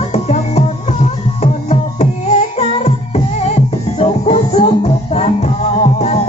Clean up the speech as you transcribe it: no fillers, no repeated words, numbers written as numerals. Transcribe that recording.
Ngono ngono piye karepe suku-suku.